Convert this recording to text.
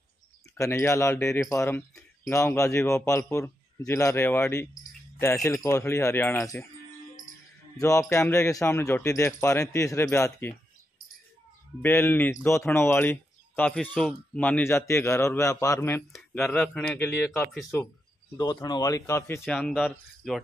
Kanhaiya Lal dairy farm, गांव गाजी गोपालपुर, जिला रेवाड़ी, तहसील कोसली, हरियाणा से। जो आप कैमरे के सामने झोटी देख पा रहे हैं, तीसरे ब्यात की बेलनी दो थनों वाली, काफ़ी शुभ मानी जाती है घर और व्यापार में, घर रखने के लिए काफ़ी शुभ, दो थनों वाली काफ़ी शानदार झोटी।